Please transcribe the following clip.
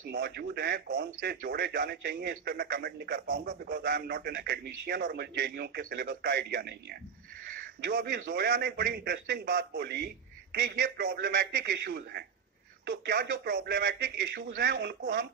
मौजूद हैं, कौन से जोड़े जाने चाहिए, इस पर मैं कमेंट नहीं कर पाऊंगा because I am not an academician और मुझे जेएनयू के सिलेबस का आइडिया नहीं है। जो अभी जोया ने एक बड़ी इंटरेस्टिंग बात बोली कि ये प्रॉब्लमेटिक इश्यूज हैं, तो क्या जो प्रॉब्लमेटिक इश्यूज हैं उनको हम